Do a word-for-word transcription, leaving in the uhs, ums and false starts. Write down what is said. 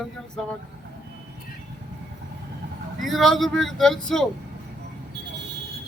బహుజన సమాజ్. ఈరోజు మీకు తెలుసు.